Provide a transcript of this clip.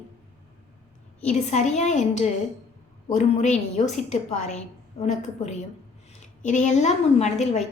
இது சரியா என்று ஒரு முறை நீ யோசித்து பாரேன், உனக்கு புரியும். இதையெல்லாம் உன் மனதில்.